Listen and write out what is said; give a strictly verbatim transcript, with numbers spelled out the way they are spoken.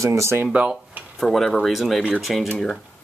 Using the same belt for whatever reason, maybe you're changing your